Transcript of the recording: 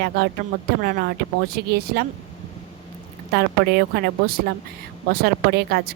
11টার মধ্যে আমরা নৈহাটি পৌঁছে গিয়েছিলাম। তারপরে ওখানে বসলাম, বসার পরে কাজ।